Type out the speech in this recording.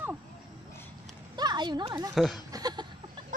Ta, ayun na, ala.